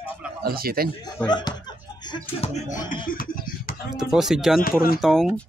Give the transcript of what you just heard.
Alas 7. Ito po si John Puruntong.